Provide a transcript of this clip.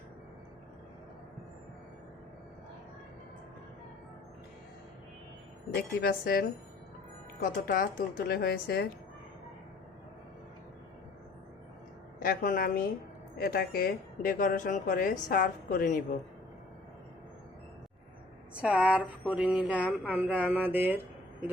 দেখতে পাচ্ছেন কতটা তুলতুলে হয়েছে। এখন আমি এটাকে ডেকোরেশন করে সার্ভ করে নিব। সার্ভ করে নিলাম আমরা আমাদের।